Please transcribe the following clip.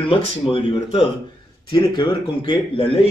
Máximo de libertad tiene que ver con que la ley